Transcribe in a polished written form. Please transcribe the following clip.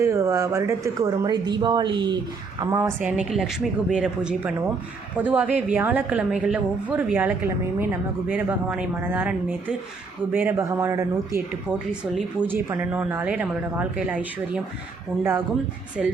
வருடத்துக்கு ஒரு முறை தீபாவளி அமாவாசை அன்னைக்கு லக்ஷ்மி குபேர பூஜை பண்ணுவோம். பொதுவாகவே வியாழக்கிழமைகளில் ஒவ்வொரு வியாழக்கிழமையுமே நம்ம குபேர பகவானை மனதார நினைத்து குபேர பகவானோட 108 போற்றி சொல்லி பூஜை பண்ணணுன்னாலே நம்மளோட வாழ்க்கையில் ஐஸ்வர்யம் உண்டாகும்.